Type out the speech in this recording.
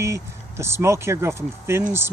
The smoke here go from thin